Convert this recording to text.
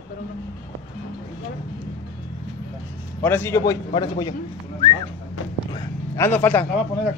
Ahora sí yo voy, ahora sí voy yo. Ah, no falta. La voy a poner aquí.